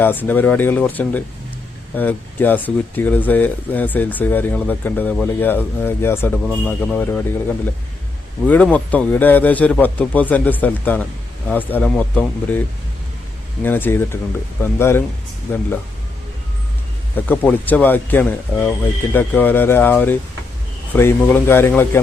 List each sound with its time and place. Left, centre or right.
0.0 s speech: centre
17.2 s speech: centre